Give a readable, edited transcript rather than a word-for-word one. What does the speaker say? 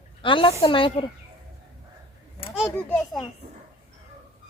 আর লাগতো না, এরপর। এই দুটো শেষ।